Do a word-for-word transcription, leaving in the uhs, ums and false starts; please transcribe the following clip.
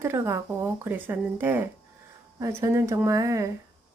들어가고 그랬었는데, 저는 정말.